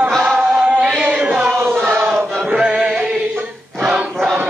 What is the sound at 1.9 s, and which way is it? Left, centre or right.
Chant, right.